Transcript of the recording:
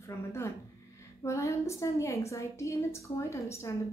Ramadan. Well, I understand the anxiety and it's quite understandable.